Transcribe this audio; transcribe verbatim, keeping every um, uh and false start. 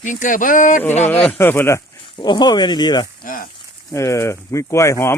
ฟิงเกอร์เบิร์ดพี่น้องเอ้ย เออเพิ่นน่ะโอ้แม่นดีล่ะ เออ เออมีกล้วยหอม